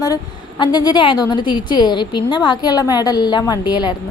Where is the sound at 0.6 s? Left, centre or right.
Centre.